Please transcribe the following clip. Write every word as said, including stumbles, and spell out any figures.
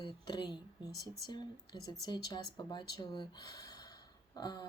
Три місяці. За цей час побачили.